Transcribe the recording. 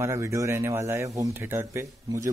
हमारा वीडियो रहने वाला है होम थिएटर पे। मुझे।